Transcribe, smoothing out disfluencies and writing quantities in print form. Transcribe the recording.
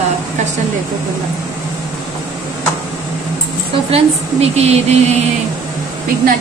కష్టం లేకోకుండా. So friends, మీకు ఇది మీకు.